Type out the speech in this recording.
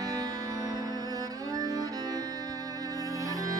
(no speech)